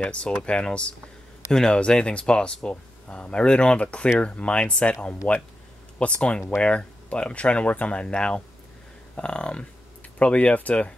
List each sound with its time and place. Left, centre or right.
0.0 s speech: left
1.5 s speech: centre
1.8 s speech: left